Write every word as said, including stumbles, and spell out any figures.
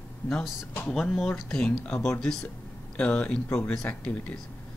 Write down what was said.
Now one more thing about this uh, in progress activities.